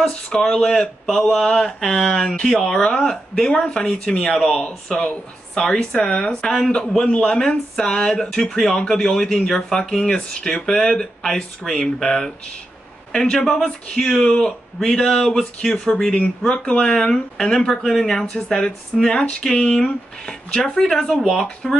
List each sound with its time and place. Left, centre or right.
0.0 s speech: centre
6.4 s speech: centre